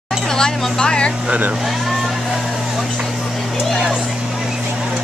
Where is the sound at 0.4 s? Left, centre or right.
Centre.